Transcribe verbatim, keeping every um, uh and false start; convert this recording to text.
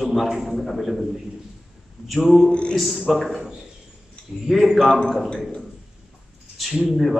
Market में available नहीं है, जो इस वक्त ये काम कर लेगा, छीनने।